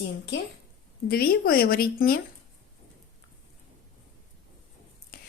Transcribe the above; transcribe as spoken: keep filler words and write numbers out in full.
Стінки, дві виворітні.